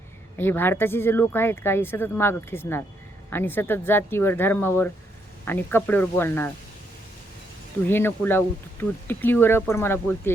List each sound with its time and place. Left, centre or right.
0.3 s speech: centre
7.9 s speech: centre